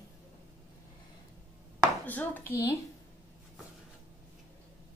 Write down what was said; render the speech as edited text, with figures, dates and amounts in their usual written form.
Желтки.